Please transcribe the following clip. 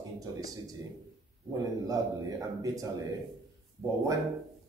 Into the city, wailing loudly and bitterly. But when